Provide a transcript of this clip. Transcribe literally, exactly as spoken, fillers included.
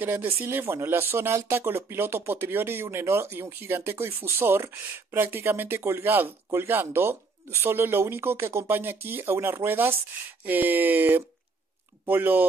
Quieren decirles, bueno, la zona alta con los pilotos posteriores y un, enor- y un gigantesco difusor prácticamente colgado, colgando. Solo lo único que acompaña aquí a unas ruedas eh, por lo